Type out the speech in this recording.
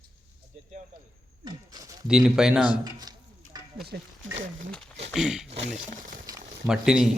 దీనిపైన మట్టిని.